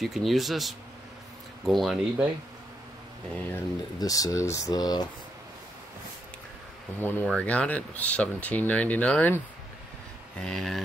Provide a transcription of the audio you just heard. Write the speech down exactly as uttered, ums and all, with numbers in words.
You can use this, go on eBay, and this is the one where I got it, seventeen ninety-nine. And